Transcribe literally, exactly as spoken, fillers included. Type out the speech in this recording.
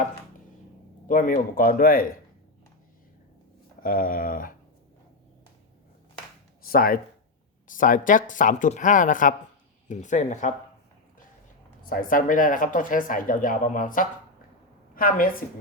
ด้วยมีอุปกรณ์ด้วย เอ่อ สาย สายแจ็ค สามจุดห้า นะครับหนึ่งเส้นนะครับ สายสั้นไม่ได้นะครับ ต้องใช้สายยาวๆประมาณสัก ห้า เมตร สิบ